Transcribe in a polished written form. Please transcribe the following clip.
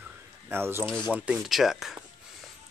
Now there's only one thing to check.